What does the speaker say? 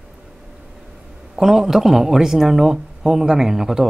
このドコモオリジナルのホーム画面のことを